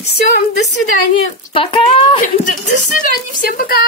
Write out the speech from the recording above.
Все, до свидания. Пока! До свидания, всем пока!